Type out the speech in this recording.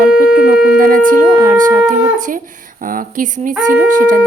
অল্প একটু নকুলদানা ছিল, আর সাথে হচ্ছে কিশমিশ ছিল, সেটা।